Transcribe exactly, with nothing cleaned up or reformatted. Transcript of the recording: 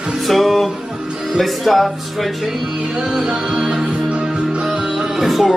So let's start stretching. Before.